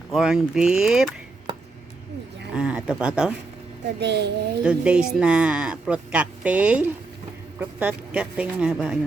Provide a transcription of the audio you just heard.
Corned beef. Ah, ito pa to. Today. 2 days na fruit cocktail. Fruit cocktail nga ba yun?